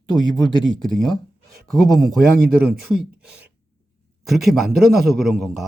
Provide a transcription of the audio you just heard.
또 이불들이 있거든요. 그거 보면 고양이들은 그렇게 만들어 놔서 그런 건가?